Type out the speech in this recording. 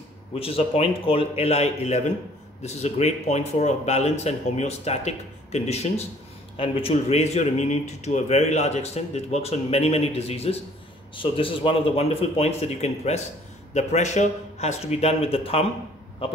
Which is a point called LI11. This is a great point for a balance and homeostatic conditions, and which will raise your immunity to a very large extent. It works on many, many diseases. So this is one of the wonderful points that you can press. The pressure has to be done with the thumb.